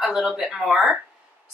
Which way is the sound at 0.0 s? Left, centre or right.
Centre.